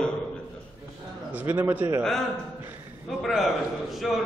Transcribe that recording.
Роблять? З виноматеріалу. А? Ну правильно, що.